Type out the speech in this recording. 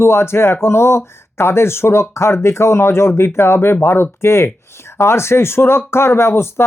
আছে এখনো, তাদের সুরক্ষার দিকেও নজর দিতে হবে ভারতকে। আর সেই সুরক্ষার ব্যবস্থা।